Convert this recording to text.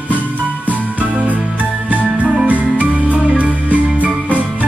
(no speech)